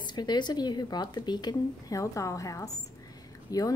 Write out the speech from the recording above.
For those of you who bought the Beacon Hill Dollhouse, you'll